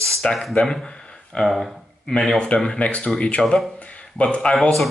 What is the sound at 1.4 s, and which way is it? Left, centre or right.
Speech, centre.